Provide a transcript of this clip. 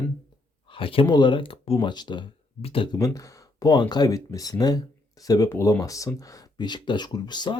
Hakem olarak bu maçta bir takımın puan kaybetmesine sebep olamazsın. Beşiktaş kulübü sadece